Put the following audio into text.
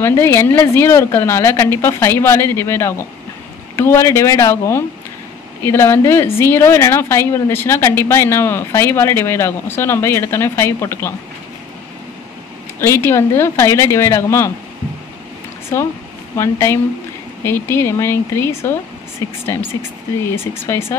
வந்து எண்ணில் 0 இருக்கிறதுனால கண்டிப்பாக 5ஆல் இது டிவைட் ஆகும், 2ஆல் டிவைட் ஆகும். இதில் வந்து 0 இல்லைனா 5 இருந்துச்சுன்னா கண்டிப்பாக என்ன 5ஆல் டிவைட் ஆகும். ஸோ நம்ம எடுத்தோடனே 5 போட்டுக்கலாம். 80 வந்து 5ல் டிவைட் ஆகுமா? So 1 time 80, remaining 3, so 6 time 6 3 6 5.